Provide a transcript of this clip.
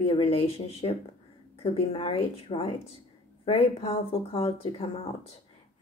Be a relationship, could be marriage, right? Very powerful card to come out.